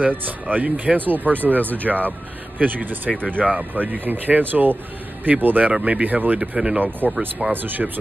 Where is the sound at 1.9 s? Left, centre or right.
Centre.